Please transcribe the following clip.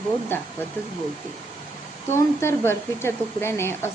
बोट दाखवतच बोलते. तोंड तर बर्फीच्या तुकड्याने.